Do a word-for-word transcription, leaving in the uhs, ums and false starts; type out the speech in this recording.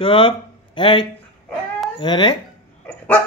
চুপ, এই, আরে।